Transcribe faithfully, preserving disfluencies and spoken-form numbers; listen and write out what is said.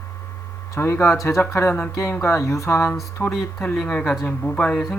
저희가 제작하려는 게임과 유사한 스토리텔링을 가진 모바일.